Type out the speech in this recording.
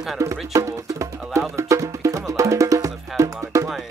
Kind of ritual to allow them to become alive, because I've had a lot of clients.